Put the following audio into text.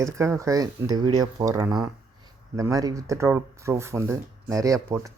எதுக்காக இந்த வீடியோ போடுறேன்னா, இந்த மாதிரி வித்ட்ராவல் ப்ரூஃப் வந்து நிறையா போட்டு.